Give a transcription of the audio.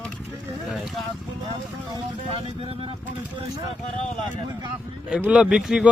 এগুলো বিক্রি।